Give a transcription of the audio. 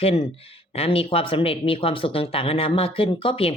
ขึ้นนะมีความสำเร็จมีความสุขต่างๆนานามากขึ้นก็เพียง